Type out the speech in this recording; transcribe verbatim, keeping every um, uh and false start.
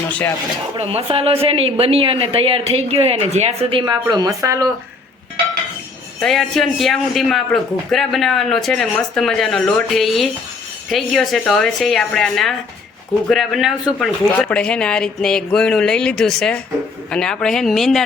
છે આપણે આપણો મસાલો છે ને એ બની અને તૈયાર થઈ ગયો છે ને જ્યાં સુધીમાં આપણો મસાલો તૈયાર થયો ને ત્યાં સુધીમાં આપણો ઘૂઘરા બનાવવાનો છે ને મસ્ત મજાનો લોટ છે એ થઈ ગયો છે. તો હવે છે એ આપણે આના ઘૂઘરા બનાવશું. પણ ઘૂઘરા આપણે છે ને આ રીતને એક ગોયણું લઈ લીધું છે અને આપણે છે ને મેંદા.